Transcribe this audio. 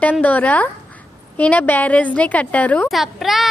ద్వారా ఈయన బ్యారేజ్ ని కట్టారు.